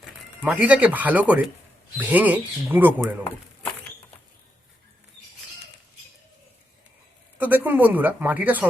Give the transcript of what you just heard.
মাটিটাকে ভালো করে ভেঙে গুঁড়ো করে নেব। তো দেখুন বন্ধুরা, মাটিটা।